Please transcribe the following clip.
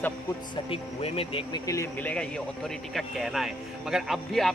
सब कुछ सटीक वे में देखने के लिए मिलेगा, ये अथॉरिटी का कहना है। मगर अब भी आप।